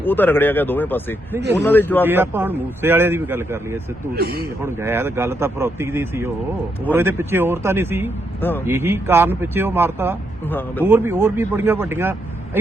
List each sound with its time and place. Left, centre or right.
0.0 s speech: centre
2.0 s a man's voice: centre
4.1 s a man's voice: right
4.6 s a man's voice: centre
8.4 s a man's voice: centre
8.6 s a man's voice: centre